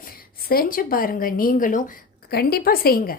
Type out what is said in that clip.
செஞ்சு பாருங்கள், நீங்களும் கண்டிப்பாக செய்யுங்க.